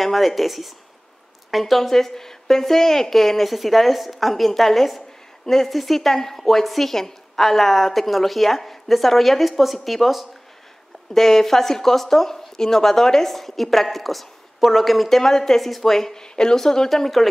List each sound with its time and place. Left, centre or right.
0.0 s a woman's voice: centre
11.1 s speech: centre